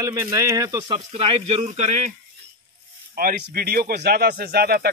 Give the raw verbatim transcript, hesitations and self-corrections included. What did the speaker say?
में नए हैं तो सब्सक्राइब जरूर करें और इस वीडियो को ज्यादा से ज्यादा तक।